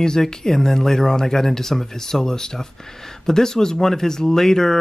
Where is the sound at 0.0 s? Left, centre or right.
Left.